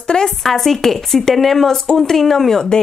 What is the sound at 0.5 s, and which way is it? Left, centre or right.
A woman's voice, centre.